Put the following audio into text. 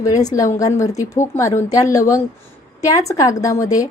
वेळेस लवंगांवरती फूक मारून त्या लवंग त्याच कागदामध्ये.